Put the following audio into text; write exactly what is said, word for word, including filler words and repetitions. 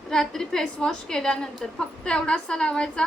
रात्री face wash केल्यानंतर फक्त एवढासा लावायचा.